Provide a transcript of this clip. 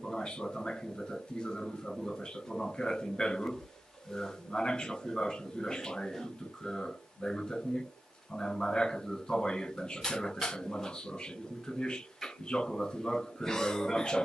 Polgármester által meghirdetett 10 000 új fa Budapestre program keretén belül már nem csak a fővárosnak az üres fahelyét tudtuk beültetni, hanem már elkezdődött tavalyi évben is a kerületekkel egy nagyon szoros együttműködés, és gyakorlatilag körülbelül nagyságrendileg